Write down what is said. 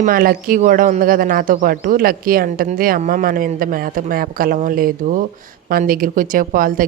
మా లక్కీ కూడా ఉంది కదా నాతో పాటు. లక్కీ అంటుంది, అమ్మ మనం ఇంత మేపగలమో లేదు, మన దగ్గరికి వచ్చే పాలు.